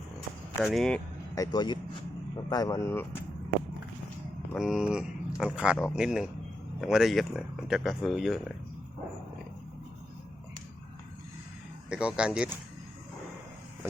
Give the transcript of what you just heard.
ตอนนี้ไอตัวยึดข้างใต้มันขาดออกนิดนึงยังไม่ได้เย็บนะมันจะกระพือเยอะหน่อย แต่ก็การยึด